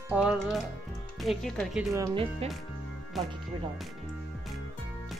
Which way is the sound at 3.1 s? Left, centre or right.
Centre.